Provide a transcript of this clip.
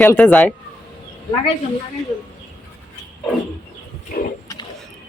খেলতে যায়।